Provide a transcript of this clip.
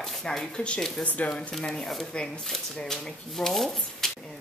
Now you could shape this dough into many other things, but today we're making rolls.